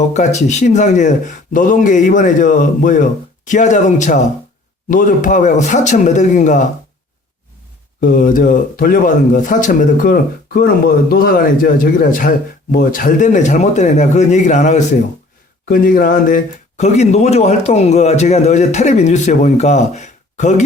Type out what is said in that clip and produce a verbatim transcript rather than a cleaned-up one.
똑같이 심상제 노동계 이번에 저 뭐요, 기아자동차 노조 파업하고 사천 몇억인가 그 저 돌려받은 거 사천 몇억, 그거는 그거는 뭐 노사간에 저 저기라 잘 뭐 잘 됐네 잘못됐네 내가 그런 얘기를 안 하겠어요. 그런 얘기를 안 하는데 거기 노조 활동 그 제가 어제 텔레비 뉴스에 보니까 거기.